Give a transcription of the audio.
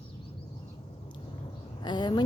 Мені